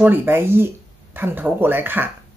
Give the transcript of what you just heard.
说礼拜一他们头过来看。